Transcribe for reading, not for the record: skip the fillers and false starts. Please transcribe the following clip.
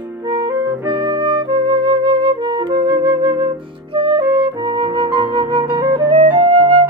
(no speech)